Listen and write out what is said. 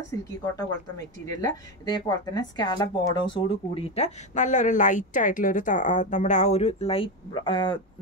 Silky കോട്ട പോലത്തെ മെറ്റീരിയലിൽ ഇതേപോലെ തന്നെ സ്കാലപ്പ് ബോർഡേഴ്സോട് കൂടിയിട്ട് നല്ലൊരു ലൈറ്റ് ആയിട്ടുള്ളൊരു നമ്മുടെ ആ ഒരു ലൈറ്റ്.